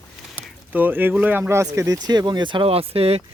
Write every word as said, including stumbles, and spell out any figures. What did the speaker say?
তো এগুলোই আমরা আজকে দিচ্ছি এবং এছাড়াও আছে।